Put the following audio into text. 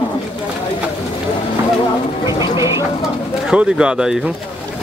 Show de gado aí, viu?